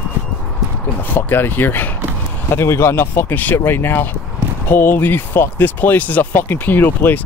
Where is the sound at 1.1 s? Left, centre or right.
Left.